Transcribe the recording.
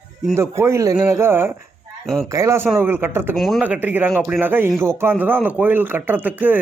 இந்த கோயில் என்னன்னாக்கா கைலாசநாதர் கோயில் கட்டுறதுக்கு முன்னே கட்டிருக்கிறாங்க அப்படின்னாக்கா இங்கே உட்காந்து தான் அந்த கோயில் கட்டுறதுக்கு.